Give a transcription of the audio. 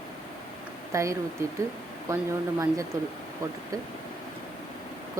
தயிர் ஊற்றிட்டு கொஞ்சோண்டு மஞ்சத்தூள் போட்டுட்டு.